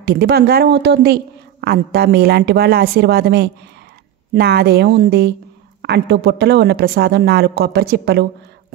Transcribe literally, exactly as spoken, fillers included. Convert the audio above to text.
పట్టింది బంగారం అవుతోంది. అంతా మీలాంటి వాళ్ళ ఆశీర్వాదమే, నాదేం ఉంది అంటూ బుట్టలో ఉన్న ప్రసాదం నాలుగు కొబ్బరి చిప్పలు.